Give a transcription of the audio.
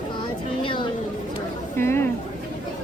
아, 작년.